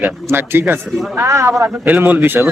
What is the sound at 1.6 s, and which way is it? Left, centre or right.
Speech, right.